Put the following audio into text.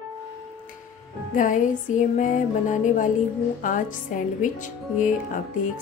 Guys, ये मैं बनाने वाली हूँ आज सैंडविच। ये आप देख